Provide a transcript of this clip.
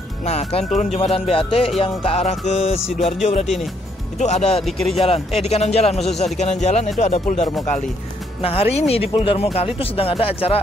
Nah, kalian turun jembatan BAT yang ke arah ke Sidoarjo berarti ini. Itu ada di kiri jalan, di kanan jalan maksud saya, di kanan jalan itu ada Pool Darmokali. Nah, hari ini di Pool Darmokali itu sedang ada acara